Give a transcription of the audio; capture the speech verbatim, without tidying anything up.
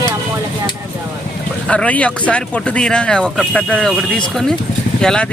అమ్మోళ్ళకి అందరికి కావాలి. ఆ రొయ్య ఒకసారి పొట్టు తీరా, ఒక పెద్ద ఒకటి తీసుకొని ఎలా.